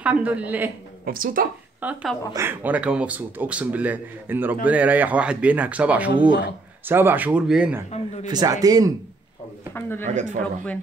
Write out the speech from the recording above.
الحمد لله. مبسوطة؟ آه طبعا. وأنا كمان مبسوط، اقسم بالله ان ربنا يريح واحد بينهك 7 شهور، 7 شهور بينهك الحمد لله. في ساعتين. الحمد لله. نحمد حاجة تفرح. ربنا.